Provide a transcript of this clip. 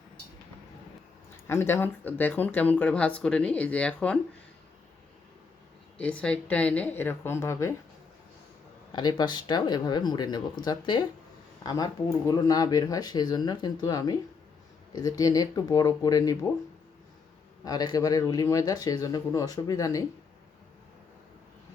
আমি দেখুন কেমন করে ভাঁজ করে নিই। এই যে এখন এই সাইডটা এনে এরকমভাবে আর এই পাশটাও এভাবে মুড়ে নেব, যাতে আমার পুরগুলো না বের হয় সেই জন্য কিন্তু আমি এই যে টেনে একটু বড় করে নিব। আর একেবারে রুলি ময়দার, সেই জন্য কোনো অসুবিধা নেই।